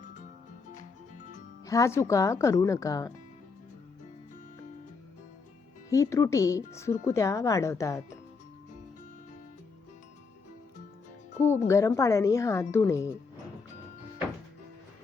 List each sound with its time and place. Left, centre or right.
0.0 s music: left
1.6 s speech: centre
5.9 s speech: centre
11.7 s speech: centre